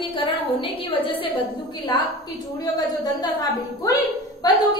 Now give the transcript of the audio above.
करण होने की वजह से बदलू की लाख की चूड़ियों का जो धंधा था बिल्कुल बंद हो।